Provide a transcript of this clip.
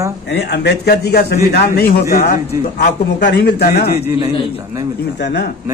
यानी अम्बेडकर जी का संविधान नहीं होता तो आपको मौका नहीं मिलता ना? जी, नहीं मिलता, नहीं मिलता ना।